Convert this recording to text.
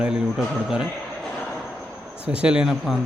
ಇಲ್ಲಿ ಊಟ ಕೊಡ್ತಾರೆ. ಸ್ಪೆಷಲ್ ಏನಪ್ಪ.